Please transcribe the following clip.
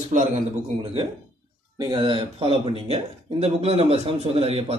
யூஸ்ஃபுல்லாக இருக்கும் அந்த புக் உங்களுக்கு. நீங்கள் அதை ஃபாலோ பண்ணிங்க. இந்த புக்கில் நம்ம சம்ஸ் வந்து நிறைய பார்த்து.